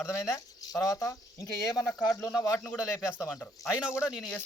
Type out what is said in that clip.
అర్థమైందా? తర్వాత ఇంకా ఏమన్నా కార్డులు ఉన్నా వాటిని కూడా లేపేస్తామంటారు. అయినా కూడా నేను యేసు.